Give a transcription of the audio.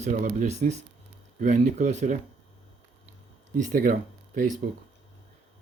Alabilirsiniz. Güvenlik klasörü, Instagram, Facebook.